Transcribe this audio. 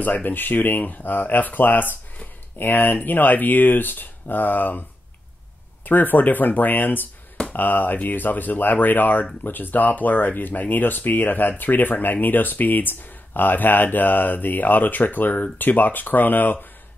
I've been shooting F-class, and you know, I've used 3 or 4 different brands. I've used obviously LabRadar, which is Doppler. I've used MagnetoSpeed. I've had 3 different MagnetoSpeeds. I've had the Auto Trickler 2-box Chrono.